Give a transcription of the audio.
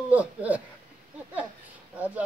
Allah be. Hacı.